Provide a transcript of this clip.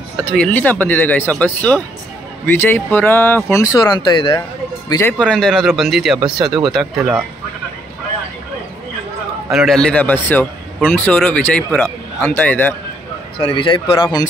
ಅಥವಾ ಎಲ್ಲಿಂದ ಬಂದಿದೆ ಗೈಸ್ ಆ ಬಸ್ಸು? ವಿಜಯಪುರ ಹುಣಸೂರು ಅಂತ ಇದೆ. ವಿಜಯಪುರದಿಂದ ಏನಾದರೂ ಬಂದಿದೆಯಾ ಬಸ್? ಅದು ಗೊತ್ತಾಗ್ತಿಲ್ಲ. ನೋಡಿ ಅಲ್ಲಿದೆ ಬಸ್ಸು, ಹುಣಸೂರು ವಿಜಯಪುರ ಅಂತ ಇದೆ. ಸಾರಿ, ವಿಜಯಪುರ.